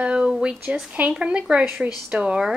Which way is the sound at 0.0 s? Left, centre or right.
Centre.